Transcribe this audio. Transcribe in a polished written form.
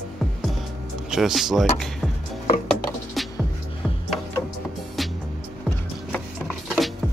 Just like.